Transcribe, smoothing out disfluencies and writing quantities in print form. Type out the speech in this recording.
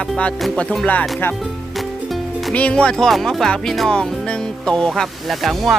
บ่าวตึงปทุมราชครับ มีงัวทองมาฝากพี่น้องหนึ่งโตครับ แล้วก็งัว